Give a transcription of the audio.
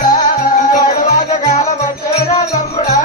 కాలం.